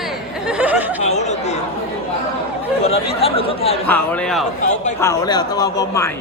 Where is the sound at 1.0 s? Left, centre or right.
Left.